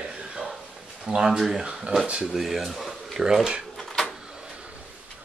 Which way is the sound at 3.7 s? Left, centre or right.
Centre.